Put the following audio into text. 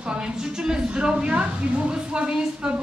Pamięć. Życzymy zdrowia i błogosławieństwa.